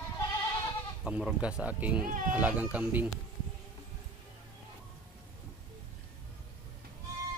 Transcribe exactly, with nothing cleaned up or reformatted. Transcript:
Pamurga sa aking alagang kambing.